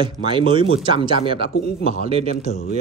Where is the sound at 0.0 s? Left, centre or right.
Centre.